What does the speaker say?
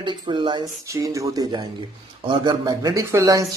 Field lines change होते जाएंगे। और अगर magnetic field lines